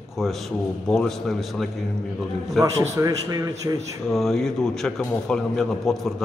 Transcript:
Koje su bolesne ili sa nekim invaliditetom. Vaši su išli ili će ići? Idu, čekamo, fali nam jedna potvrda.